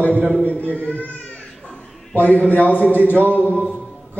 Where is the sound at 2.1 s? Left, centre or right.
Left.